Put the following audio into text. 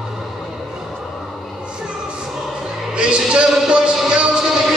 Ladies and gentlemen, boys and girls, give a